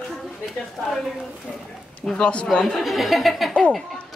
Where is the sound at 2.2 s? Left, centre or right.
Left.